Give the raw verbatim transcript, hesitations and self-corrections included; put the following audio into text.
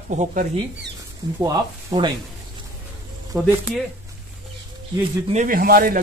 होकर ही इनको आप तोड़ेंगे। तो देखिए ये जितने भी हमारे।